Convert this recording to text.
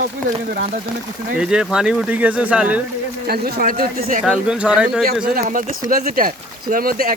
কিন্তু রান্নার জন্য কিছু নেই। এই যে পানি উঠে গেছে চালের। চালগুলো সরাতে হইতেছে এখন। চালগুলো সরাইতে হইতেছে। এমনকি আপনারা আমাদের চুলা যেটা, চুলার মধ্যে।